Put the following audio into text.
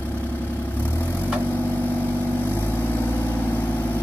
(no speech)